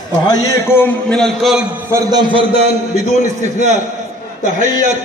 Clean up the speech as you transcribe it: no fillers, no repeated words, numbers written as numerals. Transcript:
أحييكم من القلب فردا فردا بدون استثناء، تحية.